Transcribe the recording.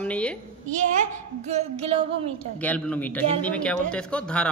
हमने ये है ग्लोबोमीटर, गैल्वेनोमीटर, हिंदी में क्या बोलते हैं इसको? धारा।